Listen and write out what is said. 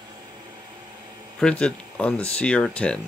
Printed on the CR10.